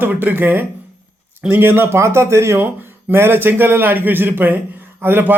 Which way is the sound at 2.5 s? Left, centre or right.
Right.